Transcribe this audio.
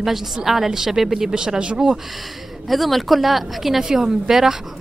المجلس الأعلى للشباب اللي باش رجعوه، هذوما الكل حكينا فيهم البارح.